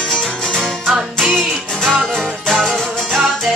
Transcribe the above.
I need a dollar, dollar, dollar.